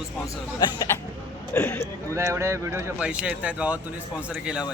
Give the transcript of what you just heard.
Sponsor कर. तुला एवढे व्हिडिओचे पैसे येत आहेत भावा, तुम्ही स्पॉन्सर केला.